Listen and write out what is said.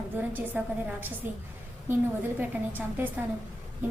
దూరం చేశావు కదే రాక్షసి, నిన్ను వదిలిపెట్టని చంపేస్తాను.